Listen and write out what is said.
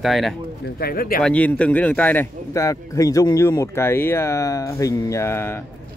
Tay này. Đường tay rất đẹp. Và nhìn từng cái đường tay này, chúng ta hình dung như một cái hình.